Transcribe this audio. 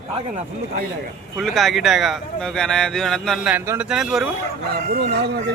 కాకన్నా full కాకిడాగా. Full కాకిడాగా. Okay అన్న, అది ఎంత ఉండొచ్చు అనేది బరువు? బరువు 4.5.